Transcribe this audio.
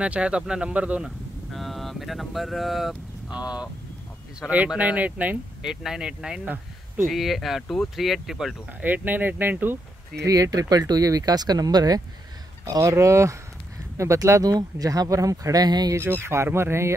चाहे तो अपना नंबर दो ना। मेरा नंबर ऑफिस वाला 8989 8989 2 3 238222। 8989238222, ये विकास का नंबर है। और मैं बतला दूं, जहाँ पर हम खड़े हैं, ये जो फार्मर हैं ये।